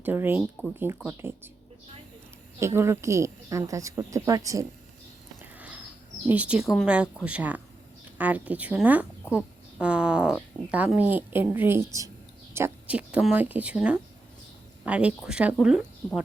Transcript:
Rain cooking cottage. এগুলো কি আন্দাজ করতে পারছেন? মিষ্টি কুমড়ার খোসা, আর কিছু না, খুব দামি এনরিচ চাকচিক্যময় কিছু না। আর এই খোসাগুলোর।